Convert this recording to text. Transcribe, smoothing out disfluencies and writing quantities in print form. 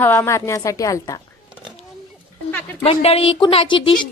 हवा मारण्यासाठी आलता. मंडळी, कुणाची दिष्ट.